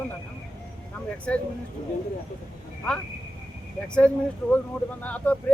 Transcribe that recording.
ನಮ್ಮ exercise minister, ಹಾಂ, exercise minister ಹೋಗಿ ನೋಡಿ ಬಂದ ಅಥವಾ.